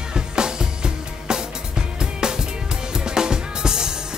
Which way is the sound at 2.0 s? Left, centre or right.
Centre.